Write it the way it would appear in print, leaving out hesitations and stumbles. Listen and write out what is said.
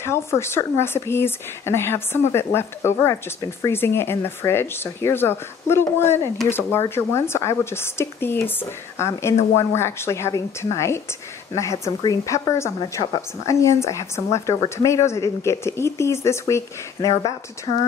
For certain recipes, and I have some of it left over. I've just been freezing it in the fridge. So here's a little one and here's a larger one. So I will just stick these in the one we're actually having tonight. And I had some green peppers. I'm going to chop up some onions. I have some leftover tomatoes. I didn't get to eat these this week, and they're about to turn.